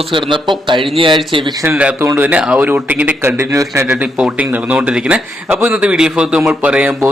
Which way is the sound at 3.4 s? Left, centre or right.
Right.